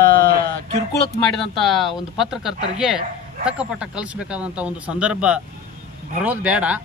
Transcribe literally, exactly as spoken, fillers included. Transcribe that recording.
ಕಿರುಕುಳಕ್ಕೆ ಮಾಡಿದಂಥ ಒಂದು ಪತ್ರಕರ್ತರಿಗೆ ತಕ್ಕ ಪಾಠ ಕಲಿಸ್ಬೇಕಾದಂಥ ಒಂದು ಸಂದರ್ಭ ಬರೋದು ಬೇಡ.